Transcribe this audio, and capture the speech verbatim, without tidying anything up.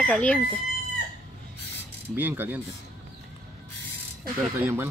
Caliente. Bien caliente. Pero está bien bueno.